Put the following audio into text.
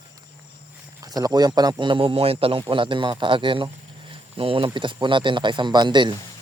Kasalukuyan pa lang pong namumunga yung talong po natin mga kaagri, no? Nung unang pitas po natin, naka isang bundle.